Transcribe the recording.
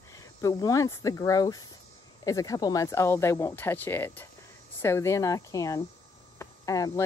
But once the growth is a couple months old, they won't touch it. So then I can let